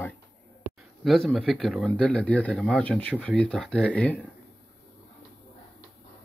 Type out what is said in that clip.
لازم افك الرونديلا ديت يا جماعة عشان نشوف فيه تحتها إيه.